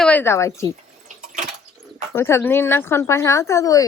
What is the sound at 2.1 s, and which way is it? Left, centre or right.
Speech, centre.